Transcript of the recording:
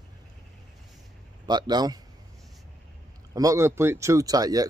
Back down. I'm not going to put it too tight yet.